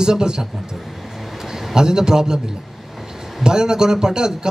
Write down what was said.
December start ಮಾಡ್ತಾ ಇದ್ದೀವಿ. ಅದರಿಂದ ಪ್ರಾಬ್ಲಮ್ ಇಲ್ಲ. ಭೈರವನ ಕೊನೆ ಪಾಠ ಅದು.